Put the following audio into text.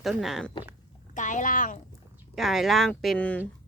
ต้นน้ำ กายล่าง กลายร่างเป็น